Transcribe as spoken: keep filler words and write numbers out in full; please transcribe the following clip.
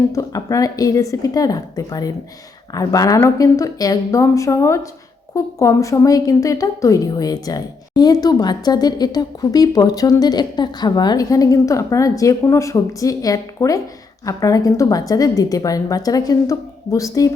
কিন্তু আপনারা এই রেসিপিটা রাখতে পারেন। আর বানানো কিন্তু একদম সহজ, খুব কম সময়ে কিন্তু এটা তৈরি হয়ে যায়। যেহেতু বাচ্চাদের এটা খুবই পছন্দের একটা খাবার, এখানে কিন্তু আপনারা যে কোনো সবজি অ্যাড করে আপনারা কিন্তু বাচ্চাদের দিতে পারেন। বাচ্চারা কিন্তু বুঝতেই।